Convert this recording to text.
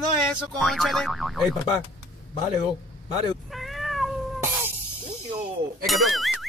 Eso, cónchale. Ey, papá, vale dos, vale dos. Coño. Campeón.